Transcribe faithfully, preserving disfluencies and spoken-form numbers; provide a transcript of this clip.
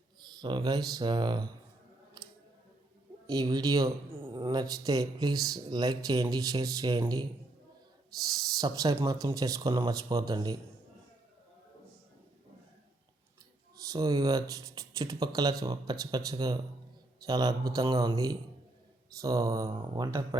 So guys, ఈ video నచ్చితే please like చేయండి, షేర్ చేయండి, సబ్స్క్రైబ్ మాత్రం చేసుకున్న మర్చిపోవద్దండి. సో ఇవ చుట్టుపక్కల పచ్చ పచ్చగా చాలా అద్భుతంగా ఉంది. సో ఒంటరి.